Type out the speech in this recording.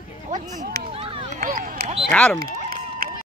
What? Got him.